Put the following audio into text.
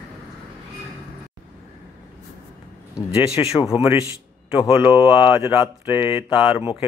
যে শিশু ভূমিষ্ঠ হলো আজ রাত্রে, তার মুখে।